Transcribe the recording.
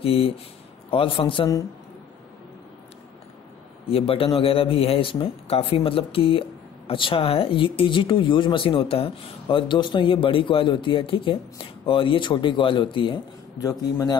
कि all function, ये button वगैरह भी है इसमें, काफ़ी मतलब कि अच्छा है, easy to use machine होता है। और दोस्तों ये बड़ी कॉइल होती है, ठीक है, और ये छोटी कॉइल होती है, जो कि मैंने।